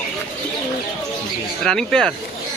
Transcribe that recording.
Running pair?